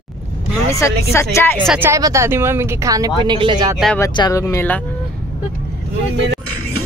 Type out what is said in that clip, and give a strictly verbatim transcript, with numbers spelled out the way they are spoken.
Mummy सच, सच्चाई सच्चाई बता दी मम्मी कि खाने पीने के लिए जाता है बच्चा लोग मेला।